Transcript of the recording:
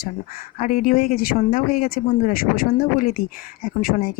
জন্য। আর রেডি হয়ে গেছি, সন্ধ্যাও হয়ে গেছে বন্ধুরা, শুভ সন্ধ্যাও বলে দিই। এখন সোনাইকে।